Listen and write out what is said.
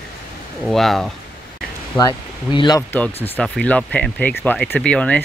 Wow. We love dogs and stuff, we love petting pigs, but to be honest,